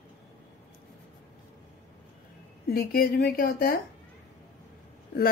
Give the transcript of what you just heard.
Leakage में क्या होता है?